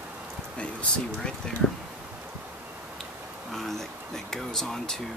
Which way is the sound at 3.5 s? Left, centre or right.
Centre.